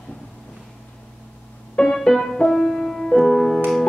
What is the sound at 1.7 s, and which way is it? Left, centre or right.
Keyboard, left.